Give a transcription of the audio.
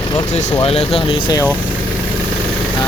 รถสวยๆเลยเครื่องดีเซล